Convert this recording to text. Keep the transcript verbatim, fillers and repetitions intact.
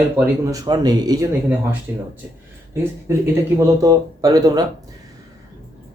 এর পরে কোনো স্বর নেই, এই জন্য এখানে হ্রস্ব চিহ্ন হচ্ছে, ঠিক আছে? তাহলে এটা কি বলতো, পারবে তোমরা?